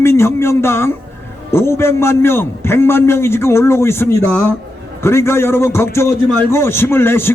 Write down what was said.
국민혁명당 500만 명, 100만 명이 지금 올라오고 있습니다. 그러니까 여러분 걱정하지 말고 힘을 내시고.